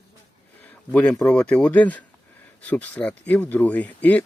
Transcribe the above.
Будемо пробувати в один субстрат і в другий. І